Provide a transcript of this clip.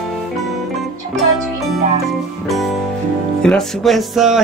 충전 중입니다. 유나 수고했어.